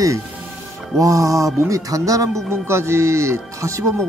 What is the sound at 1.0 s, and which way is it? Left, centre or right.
Speech, right.